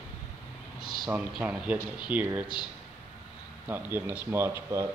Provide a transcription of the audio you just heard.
Sun kind of hitting it here. It's not giving us much, but